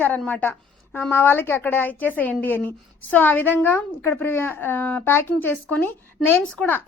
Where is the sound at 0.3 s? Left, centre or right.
Left.